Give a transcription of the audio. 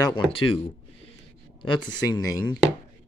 That one too. That's the same thing.